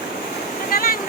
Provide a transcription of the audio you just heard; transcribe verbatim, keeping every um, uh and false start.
Kalang.